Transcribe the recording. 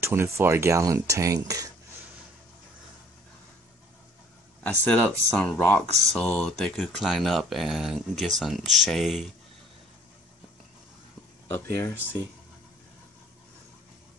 24-gallon tank. I set up some rocks so they could climb up and get some shade up here, see?